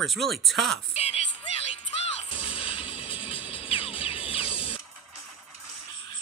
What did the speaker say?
Is really tough. It is really tough!